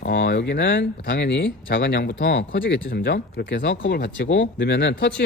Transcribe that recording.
여기는 당연히 작은 양부터 커지겠죠, 점점. 그렇게 해서 컵을 받치고 넣으면은 터치.